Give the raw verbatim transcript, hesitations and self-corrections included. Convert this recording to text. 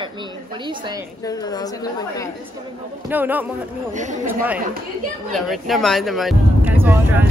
At me. What are you saying? No, no, no. I'm doing like that. No, not mine. No, it's mine. Never, never mind, never mind. Guys, we're driving.